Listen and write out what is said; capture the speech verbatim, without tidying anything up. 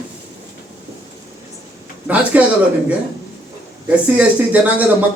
ನಾಚಿಕೆ ಆಗಲ್ವಾ ನಿಮಗೆ? S C S T ಜನಾಂಗದ ಮಕ್ಕಳು.